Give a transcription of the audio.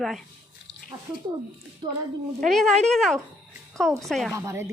By. এদিকে যাও, এদিকে যাও। খাও, চাইয়া। বাবারে।